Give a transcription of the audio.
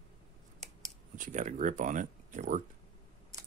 Once you got a grip on it, it worked.